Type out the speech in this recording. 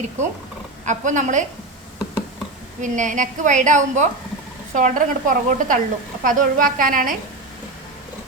ഇരിക്കും. അപ്പോൾ നമ്മൾ പിന്നെ നെക്ക് വൈഡാവുമ്പോൾ ഷോൾഡർ ഇങ്ങോട്ട് പുറകോട്ട് തള്ളും. അപ്പോൾ അത് ഒഴിവാക്കാനാണ്.